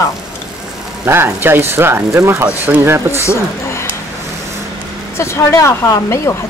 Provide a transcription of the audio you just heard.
来，叫你吃啊！你这么好吃，你这还不吃？这串料哈没有还。